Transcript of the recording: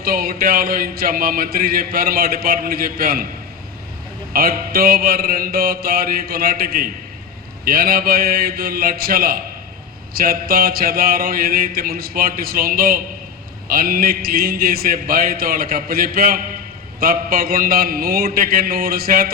ఒకటే ఆలోచించాం, మా మంత్రి చెప్పాను, మా డిపార్ట్మెంట్ చెప్పాను. అక్టోబర్ 2వ తారీఖు నాటికి 85 లక్షల చెత్త చెదారం ఏదైతే మున్సిపాలిటీస్లో ఉందో అన్ని క్లీన్ చేసే బాధ్యత వాళ్ళకి అప్పచెప్పాం. తప్పకుండా 100కి 100%